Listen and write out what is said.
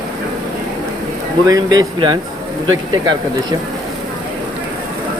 Bu benim best friend. Buradaki tek arkadaşım.